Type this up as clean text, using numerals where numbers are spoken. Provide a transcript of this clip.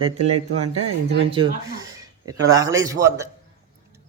ఎత్తులు ఎక్కుతాం అంటే ఇంచుమించు ఇక్కడ దాకా లేచిపోద్ది.